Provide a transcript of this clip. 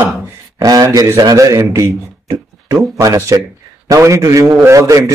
And there is another empty to finasteride. Now we need to remove all the empty.